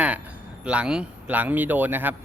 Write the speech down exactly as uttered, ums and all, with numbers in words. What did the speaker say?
หลังหลังมีโดนนะครับ